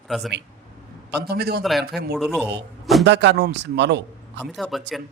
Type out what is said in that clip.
రజనీ. 1983లో అంధా కానూన్ సినిమాలో అమితాబ్ బచ్చన్,